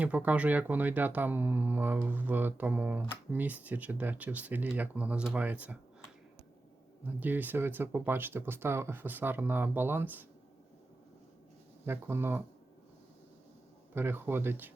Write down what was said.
Покажу, як воно йде там в тому місці, чи де, чи в селі, як воно називається. Надіюся, ви це побачите. Поставив FSR на баланс. Як воно переходить.